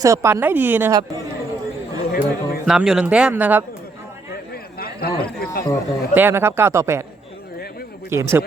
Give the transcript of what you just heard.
เสิร์ฟปั่นได้ดีนะครับ นำอยู่1แต้มนะครับ 9-8 แต้มนะครับ9-8เกมเสิร์ฟ